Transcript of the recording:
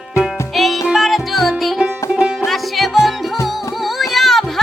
এইবার যদি আসে বন্ধু।